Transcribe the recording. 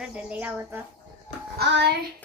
डलेगा वो तो। और।